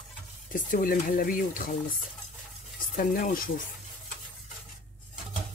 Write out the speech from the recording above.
تستوي المهلبية وتخلص. استنى ونشوف.